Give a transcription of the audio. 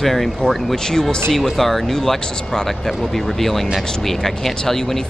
Very important, which you will see with our new Lexus product that we'll be revealing next week. I can't tell you anything.